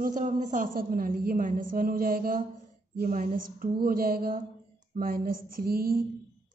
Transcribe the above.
दोनों तरफ हमने साथ साथ बना ली, ये -1 हो जाएगा, ये -2 हो जाएगा, -3।